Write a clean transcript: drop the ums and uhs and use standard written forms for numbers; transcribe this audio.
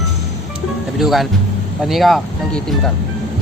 เดี๋ยวไปดูกัน ตอนนี้ก็นั่งกินไอติมก่อน